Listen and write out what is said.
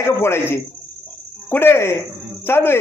का फोडायची? कुठे चालू आहे?